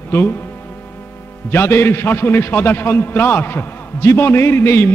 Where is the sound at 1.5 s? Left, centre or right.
Left.